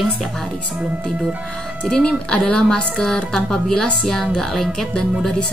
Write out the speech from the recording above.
Setiap hari sebelum tidur. Jadi ini adalah masker tanpa bilas yang nggak lengket dan mudah.